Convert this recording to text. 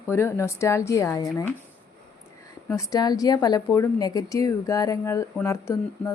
ഒരു നൊസ്റ്റാൾജിയയാണ്. നൊസ്റ്റാൾജിയ പലപ്പോഴും നെഗറ്റീവ് വികാരങ്ങൾ ഉണർത്തുന്ന.